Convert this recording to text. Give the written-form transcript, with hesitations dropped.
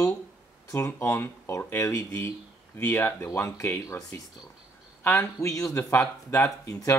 To turn on our LED via the 1K resistor. And we use the fact that